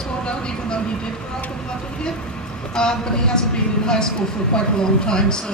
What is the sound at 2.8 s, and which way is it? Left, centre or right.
A woman's voice, centre.